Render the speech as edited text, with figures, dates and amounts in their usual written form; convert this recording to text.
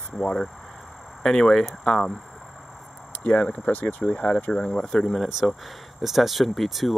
Water. Anyway, yeah, the compressor gets really hot after running about 30 minutes, so this test shouldn't be too